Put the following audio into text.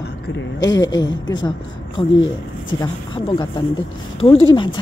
아, 그래요? 예, 예. 그래서 거기 제가 한번 갔다 왔는데 돌들이 많잖아요.